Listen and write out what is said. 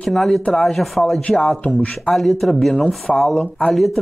Que na letra A já fala de átomos, a letra B não fala, a letra